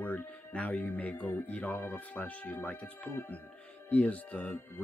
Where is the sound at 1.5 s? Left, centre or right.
Left.